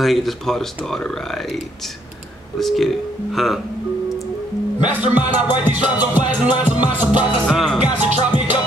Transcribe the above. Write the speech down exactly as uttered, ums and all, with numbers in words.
Ahead and get this party started right. Let's get it. Huh? Mastermind, I write these rhymes on flat lines. To my surprise, I see uh. the guys that try me a couple.